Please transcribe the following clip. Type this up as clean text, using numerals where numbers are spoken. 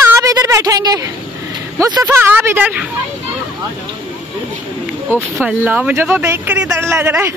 आप इधर बैठेंगे, मुस्तफ़ा आप इधर। उफ अल्लाह, मुझे तो देख कर ही डर लग रहा है।